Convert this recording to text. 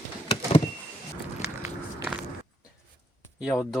Я от.